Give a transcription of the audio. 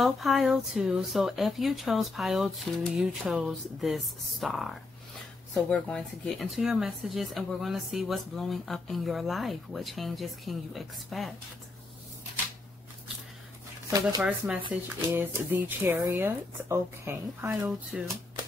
Pile 2. So if you chose pile 2, you chose this star. So we're going to get into your messages and we're going to see what's blowing up in your life. What changes can you expect? So the first message is the Chariot. Okay, pile 2.